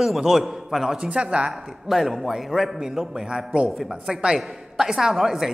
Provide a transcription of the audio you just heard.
Mà thôi. Và nói chính xác giá thì đây là một máy Redmi Note 12 Pro phiên bản xách tay. Tại sao nó lại rẻ?